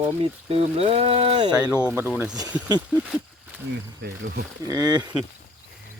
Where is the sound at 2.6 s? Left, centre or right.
Centre.